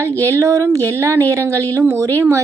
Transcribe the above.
எல்லோரும் எல்லா நேரங்களிலும் ஒரே.